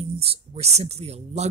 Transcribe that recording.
Were simply a